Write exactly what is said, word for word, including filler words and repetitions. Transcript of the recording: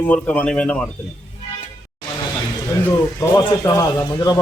ಮೂಲಕ ಮನವಿಯನ್ನು ಮಾಡ್ತೀನಿ. ಒಂದು ಪ್ರವಾಸಿ ತಾಣ ಆದ ಮಂಜರಾಬಾದ್.